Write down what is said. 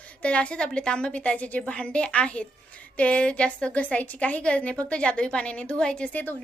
तर असेच आपले तांबा पितळाचे जे भांडे आहेत ते जास्त घसायची काही गरज नाही, फक्त जादुई पाण्याने धुवायचे असते.